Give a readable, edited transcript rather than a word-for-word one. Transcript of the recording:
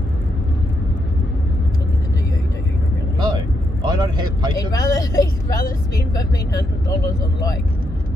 And neither do you, do you? Not really. No, I don't have patience. He'd rather spend $1,500 on like